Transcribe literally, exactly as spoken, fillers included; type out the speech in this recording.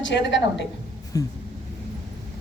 చేదుగానే ఉంటాయి.